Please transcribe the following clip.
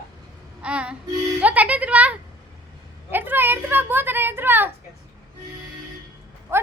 ஆ, Joe, தட்டு எடுத்துட்டு வா, எடுத்துட்டு வா, எடுத்துட்டு வா, போ, தட்டு எடுத்துட்டு வா.